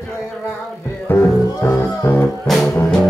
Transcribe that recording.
Play around here.